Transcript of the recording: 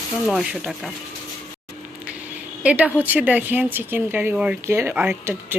900 টাকা। এটা হচ্ছে দেখেন চিকেন কারি ওয়ার্কের আরেকটা।